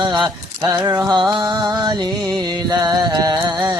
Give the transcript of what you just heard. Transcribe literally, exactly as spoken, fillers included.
Her hal ile.